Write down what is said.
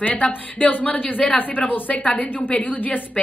Deus manda dizer assim para você que está dentro de um período de espera.